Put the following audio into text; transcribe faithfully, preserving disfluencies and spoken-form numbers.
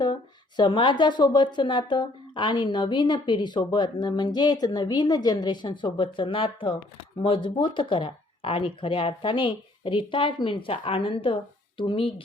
समाजासोबतचं नातं आणि नवीन पिढीसोबत न म्हणजेच नवीन जनरेशनसोबतचं नातं मजबूत करा आणि खऱ्या अर्थाने रिटायरमेंटचा आनंद तुम्ही.